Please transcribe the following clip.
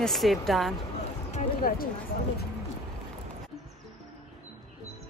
Sleep down.